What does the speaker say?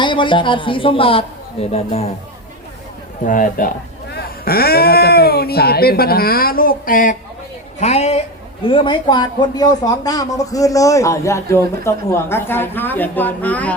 บริษัทศรีสมบัติ เนี่ยด้านหน้า ใช่จ้ะ อ้าวนี่เป็นปัญหาโลกแตก ใครถือไม้กวาดคนเดียวสองด้ามเอามาคืนเลย ญาติโยมไม่ต้องห่วง ประกาศหา เกียรติเดินมีทาง